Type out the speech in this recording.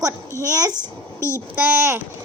กด H บีบแตร